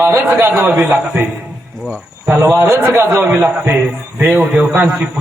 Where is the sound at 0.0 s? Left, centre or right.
Right.